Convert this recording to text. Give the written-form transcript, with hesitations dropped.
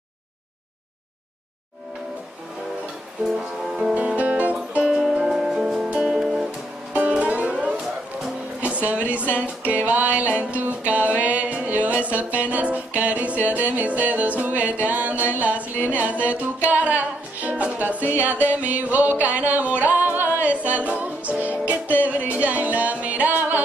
Esa brisa que baila en tu cabello es apenas caricia de mis dedos jugueteando en las líneas de tu cara. Fantasía de mi boca enamorada, esa luz que te brilla en la mirada.